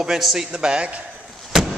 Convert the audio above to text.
Bench seat in the back.